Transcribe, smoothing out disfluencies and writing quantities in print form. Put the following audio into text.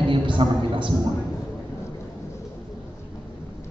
Hadir bersama kita semua.